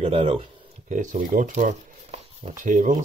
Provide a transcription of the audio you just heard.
Figure that out. Okay, so we go to our tables.